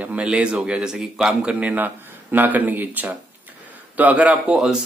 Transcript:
मेलेज हो गया, जैसे कि काम करने ना करने की इच्छा। तो अगर आपको